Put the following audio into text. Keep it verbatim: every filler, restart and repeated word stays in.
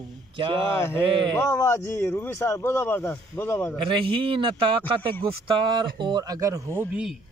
क्या है। वाह वाह जी रूमी सर, बहुत जबरदस्त, बहुत जबरदस्त। रही न ताकत गुफ्तार और अगर हो भी।